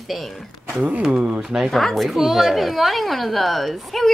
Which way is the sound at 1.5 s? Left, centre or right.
Centre.